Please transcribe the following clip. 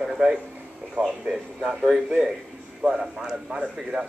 Spinnerbait and caught a fish. He's not very big, but I might have figured out.